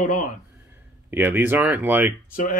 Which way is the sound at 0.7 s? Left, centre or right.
Centre.